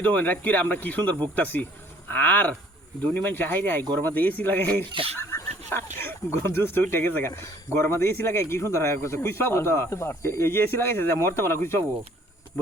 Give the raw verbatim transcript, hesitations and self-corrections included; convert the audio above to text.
দেখুন রাত করে আমরা কি সুন্দর ভুগতাছি। আর দুনি মানুষ হাই রে হাই, গরমাতে এসি লাগাই গরম জুস তো উঠে গেছে গা। গরমাতে এসি লাগাই কি সুন্দর হয় করছে, খুঁজ পাবো তো। এই যে এসি লাগাইছে যে মরতে পারা খুঁজ পাবো।